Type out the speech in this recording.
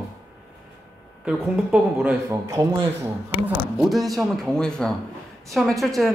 그리고 공부법은 뭐라 했어? 경우의 수. 항상 모든 시험은 경우의 수야. 시험에 출제된.